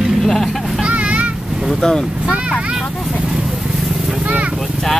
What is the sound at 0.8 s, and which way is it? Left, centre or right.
Vehicle, right.